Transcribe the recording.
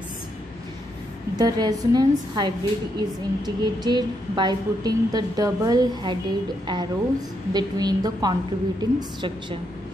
The resonance hybrid is indicated by putting the double-headed arrows between the contributing structure.